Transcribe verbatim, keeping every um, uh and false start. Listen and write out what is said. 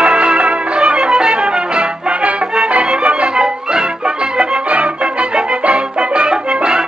(no speech)